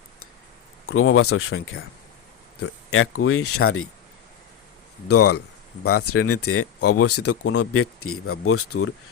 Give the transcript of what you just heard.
ক্রমবাচক সংখ্যা। তো একই সারি, দল বা শ্রেণীতে অবস্থিত কোনো ব্যক্তি বা বস্তুর